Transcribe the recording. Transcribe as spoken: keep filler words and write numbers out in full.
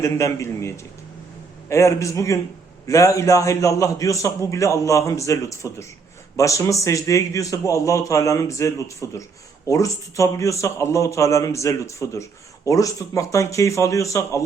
Kendinden bilmeyecek. Eğer biz bugün La ilahe illallah diyorsak bu bile Allah'ın bize lütfudur. Başımız secdeye gidiyorsa bu Allahu Teala'nın bize lütfudur. Oruç tutabiliyorsak Allahu Teala'nın bize lütfudur. Oruç tutmaktan keyif alıyorsak.